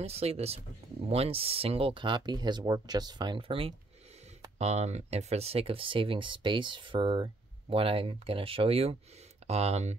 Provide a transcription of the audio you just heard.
Honestly, this one single copy has worked just fine for me. And for the sake of saving space for what I'm going to show you,